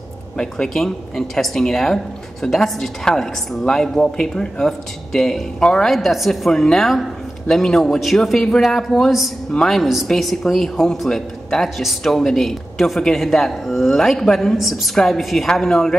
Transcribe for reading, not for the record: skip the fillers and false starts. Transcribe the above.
By clicking and testing it out. So that's Detalic's live wallpaper of today. Alright, that's it for now. Let me know what your favorite app was. Mine was basically HomeFlip. That just stole the day. Don't forget to hit that like button, subscribe if you haven't already.